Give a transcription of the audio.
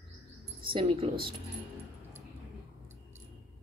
Semi-closed.